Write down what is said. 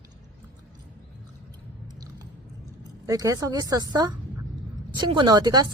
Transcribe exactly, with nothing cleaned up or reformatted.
왜 계속 있었어? 친구는 어디 갔어?